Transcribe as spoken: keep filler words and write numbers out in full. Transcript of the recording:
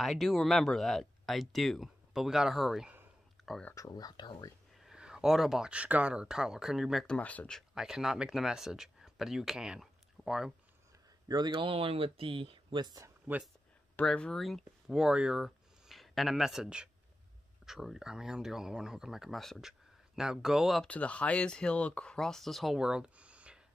I do remember that. I do. But we gotta hurry. Oh yeah, true. We have to hurry. Autobot, Scatter, Tyler, can you make the message? I cannot make the message, but you can. Why? You're the only one with the, with, with bravery, warrior, and a message. True, I mean, I'm the only one who can make a message. Now go up to the highest hill across this whole world.